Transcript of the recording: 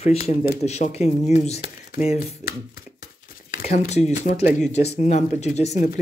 That the shocking news may have come to you. It's not like you're just numb, but you're just in a place.